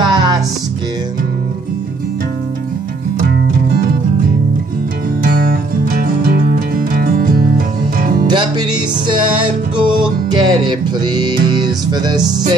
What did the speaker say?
Asking. Deputy said, go get it please, for the sake.